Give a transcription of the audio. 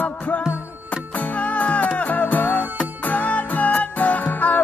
Cry. I won't, no, no, no, I